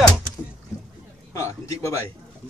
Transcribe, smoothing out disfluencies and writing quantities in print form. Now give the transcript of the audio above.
Ha, Jik bye-bye.